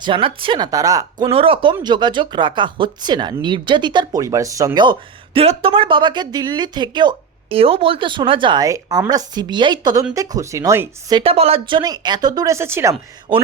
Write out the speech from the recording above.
জানাচ্ছে না তারা। কোনো রকম যোগাযোগ রাখা হচ্ছে না নির্যাতিতার পরিবারের সঙ্গেও। তিলোত্তমার বাবাকে দিল্লি থেকেও এও বলতে শোনা যায়, আমরা সিবিআই তদন্তে খুশি নই, সেটা বলার জন্যই এত দূর এসেছিলাম।